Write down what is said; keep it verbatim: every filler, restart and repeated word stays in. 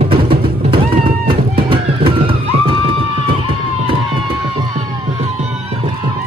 (no speech)